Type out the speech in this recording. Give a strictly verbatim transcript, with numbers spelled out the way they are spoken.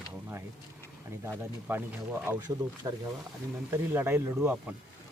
भावना आहे आणि दादांनी पाणी घ्यावं, औषधोपचार घ्यावा आणि नंतरही लढाई लढू आपण.